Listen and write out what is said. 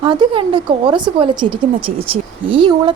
അത് കണ്ട് കോറസ് പോലെ ചിരിക്കുന്ന ചേച്ചി. ഈ ഊള.